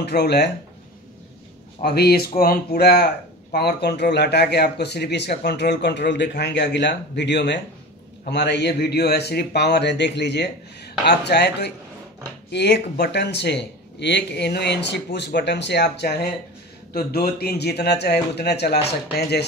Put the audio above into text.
Control है। अभी इसको हम पूरा पावर कंट्रोल हटा के आपको सिर्फ इसका कंट्रोल दिखाएंगे अगला वीडियो में। हमारा ये वीडियो है सिर्फ पावर है, देख लीजिए। आप चाहे तो एक बटन से, एक NONC push button से आप चाहें तो 2-3 जितना चाहे उतना चला सकते हैं। जैसे।